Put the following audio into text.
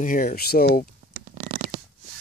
Here, so.